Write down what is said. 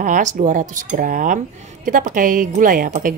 200 gram. Kita pakai gula ya, pakai.